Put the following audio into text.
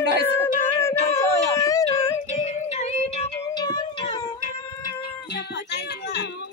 Cuốn trôi rồi. Mỏi tay chưa?